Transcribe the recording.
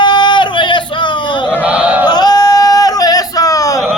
YSR! Johar YSR!